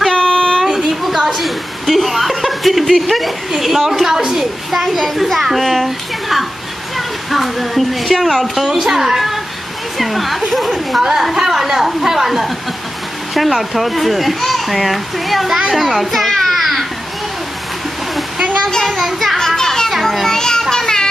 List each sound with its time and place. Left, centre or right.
0.1 s a sound: left
0.7 s a child's voice: centre
8.7 s a woman's voice: centre
9.9 s a child's voice: centre
11.0 s a woman's voice: centre
13.3 s a child's voice: centre
16.5 s children playing: centre
19.3 s children playing: centre
19.9 s children playing: centre
20.2 s children playing: centre
20.7 s music: centre